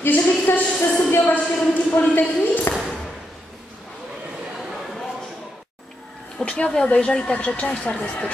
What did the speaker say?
Jeżeli ktoś chce studiować kierunki politechniczne, Uczniowie obejrzeli także część artystyczną.